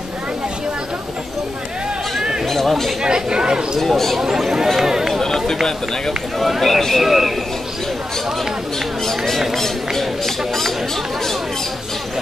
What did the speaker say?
Yo no estoy para entrenar.